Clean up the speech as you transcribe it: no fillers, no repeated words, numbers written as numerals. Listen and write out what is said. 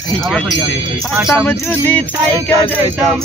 পারতাম যদি থাইকা যাইতাম।